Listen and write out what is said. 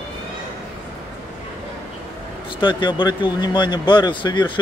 Кстати, обратил внимание, бары совершенно.